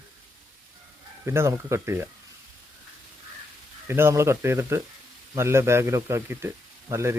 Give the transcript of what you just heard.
പിന്നെ നമുക്ക് കട്ട് ചെയ്യാം. പിന്നെ നമ്മൾ കട്ട് ചെയ്തിട്ട് നല്ല ബാഗിലൊക്കെ ആക്കിയിട്ട് നല്ല.